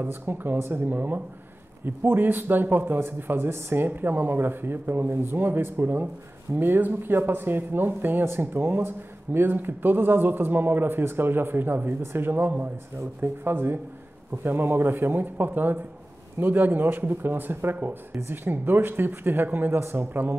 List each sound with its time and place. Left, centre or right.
0.0 s speech: right